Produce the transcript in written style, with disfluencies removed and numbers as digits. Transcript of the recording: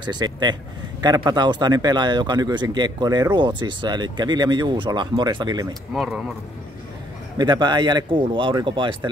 Sitten kärppätaustainen pelaaja, joka nykyisin kiekkoilee Ruotsissa, eli Viljami Juusola. Morjesta, Viljami. Moro, moro. Mitäpä äijälle kuuluu? Aurinko paistelee.